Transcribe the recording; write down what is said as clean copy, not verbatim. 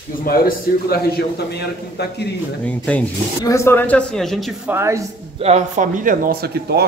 E os maiores circos da região também eram aqui em Itaqueri, né? Entendi. E o restaurante é assim, a gente faz, a família nossa que toca.